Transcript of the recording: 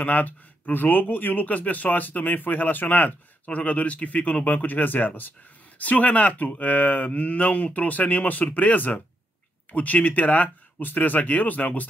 Para o jogo, e o Lucas Besozzi também foi relacionado. São jogadores que ficam no banco de reservas. Se o Renato não trouxer nenhuma surpresa, o time terá os três zagueiros, né? O